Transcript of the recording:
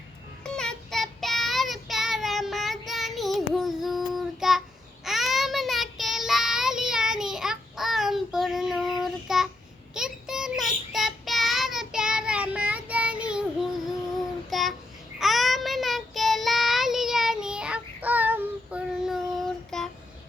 कितना प्यार प्यारा मदनी हुजूर का, आमना के लाल यानी अक़म पुरनूर का। कितना प्यार प्यारा मदनी हुजूर का, आमना के लाल यानी अक़म पुरनूर का।